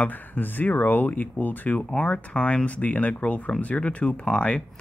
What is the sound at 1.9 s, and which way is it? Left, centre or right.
Speech, centre.